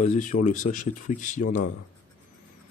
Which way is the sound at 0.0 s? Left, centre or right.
Left.